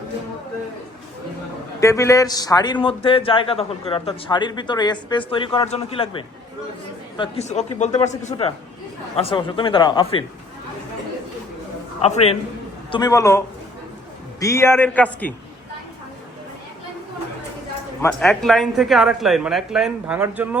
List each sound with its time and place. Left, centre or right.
1.8 s a man's voice: centre
12.0 s a man's voice: centre
18.0 s speech: centre